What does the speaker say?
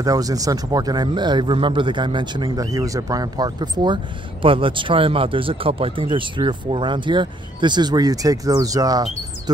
That was in Central Park, and I remember the guy mentioning that he was at Bryant Park before, but let's try them out. There's a couple. I think there's 3 or 4 around here. This is where you take those.